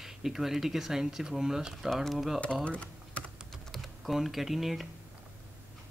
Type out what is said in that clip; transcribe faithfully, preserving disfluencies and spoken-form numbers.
Equality के sign से formula start होगा और कॉनकैटिनेट।